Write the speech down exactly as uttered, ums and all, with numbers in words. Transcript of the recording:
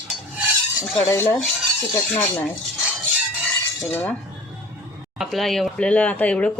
कढईला चिकटणार नाही. हे बघा, आपला एव आपल्याला आता एवढं.